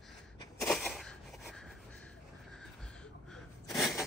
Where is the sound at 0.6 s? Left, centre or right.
Centre.